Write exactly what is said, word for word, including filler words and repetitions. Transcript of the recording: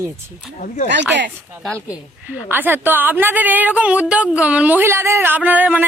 নিয়েছি। কালকে কালকে। আচ্ছা, তো আপনাদের এইরকম উদ্যোগ উম, মহিলাদের আপনাদের মানে।